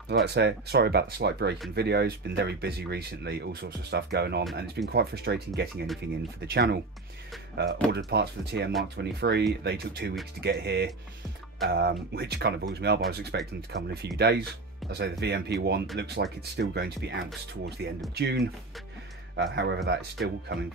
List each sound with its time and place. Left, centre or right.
0.1 s speech: right
6.4 s speech: right